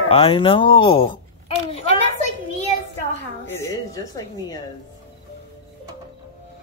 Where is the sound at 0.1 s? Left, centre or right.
Centre.